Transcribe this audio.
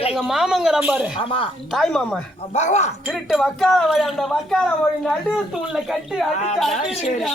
எங்க மாமங்கிற பாரு. ஆமா. தாய் மாமா. பகவான். திருட்டு வக்கால வழி, அந்த வக்கால வழி நடு தூண்ல கட்டி அடிச்சு.